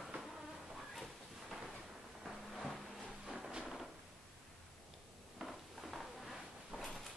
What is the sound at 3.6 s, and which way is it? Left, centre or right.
Hammer, centre.